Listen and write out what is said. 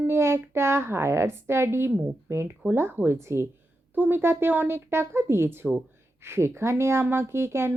একটা higher study movement খোলা হয়েছে, তুমি তাতে অনেক টাকা দিয়েছ, সেখানে আমাকে কেন?